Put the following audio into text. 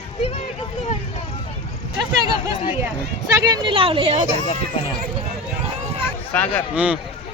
कसं आहे का बसली या? सगळ्यांनी लावले. सागर. हम्म.